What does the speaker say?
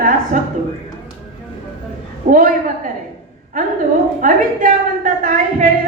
ಸೊತ್ತು. ಓ ಯುವಕರೇ, ಅಂದು ಅವಿದ್ಯಾವಂತ ತಾಯಿ ಹೇಳಿದ.